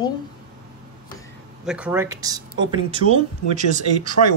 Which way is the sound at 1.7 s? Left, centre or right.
Centre.